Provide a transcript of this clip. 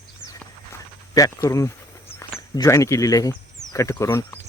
Pack करून join केलेली आहे कट करून.